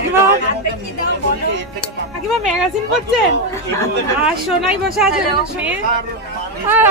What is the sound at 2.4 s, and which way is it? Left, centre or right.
Speech, centre.